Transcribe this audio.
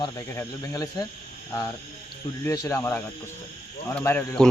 আমার বাইকের হেডলাইট ভেঙে গেছে আর তুললে এসে আমার আঘাত করছে, আমার বাইরে।